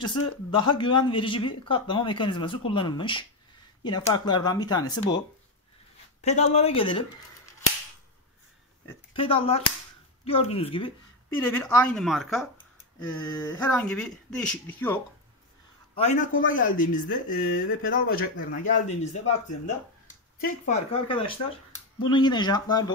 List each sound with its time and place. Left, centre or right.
0.6 s speech: centre
6.2 s speech: left
8.8 s speech: centre
16.0 s speech: left